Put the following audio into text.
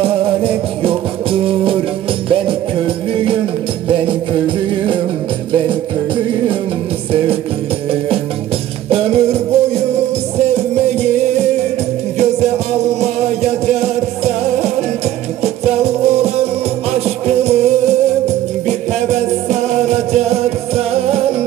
İhanet yoktur. Ben köylüyüm, ben köylüyüm, ben köylüyüm sevgilim. Ömür boyu sevmeyi göze almayacaksan, kutsal olan aşkımı bir heves sanacaksan.